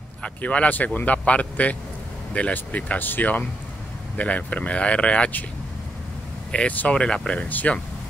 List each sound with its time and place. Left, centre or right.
0.2 s speech: left
6.5 s speech: centre